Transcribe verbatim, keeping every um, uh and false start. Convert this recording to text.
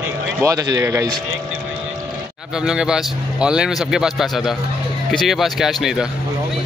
बहुत अच्छी जगह गाइस। यहाँ पे हम लोगों के पास ऑनलाइन में सबके पास पैसा था, किसी के पास कैश नहीं था।